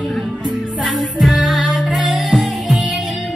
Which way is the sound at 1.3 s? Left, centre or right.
Centre.